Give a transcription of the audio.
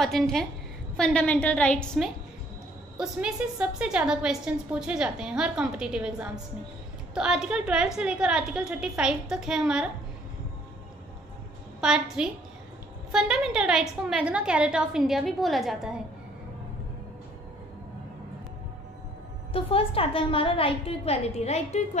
Important है fundamental rights में, उसमें से सबसे ज़्यादा क्वेश्चंस पूछे जाते हैं हर कॉम्पिटिटिव एग्जाम्स में। तो आर्टिकल 12 से लेकर आर्टिकल 35 तक है हमारा part 3। Fundamental rights को Magna carta of India भी बोला जाता है। तो फर्स्ट आता है हमारा right to equality. Right to